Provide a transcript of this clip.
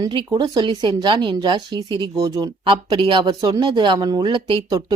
நன்றி கூட சொல்லி சென்றான் என்றார் ஸ்ரீ கோஜூன். அப்படி அவர் சொன்னது அவன் உள்ளத்தை தொட்டு.